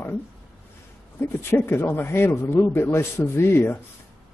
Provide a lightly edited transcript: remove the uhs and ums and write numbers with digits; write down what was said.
I think the checkers on the handle is a little bit less severe.